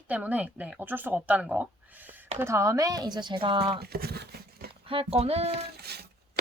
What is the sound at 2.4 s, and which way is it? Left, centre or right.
Speech, right.